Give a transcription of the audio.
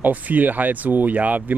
Auch viel halt so, ja, wir